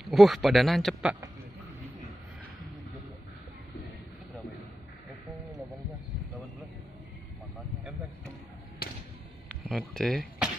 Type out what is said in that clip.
Wah, pada nancep, Pak. Oke.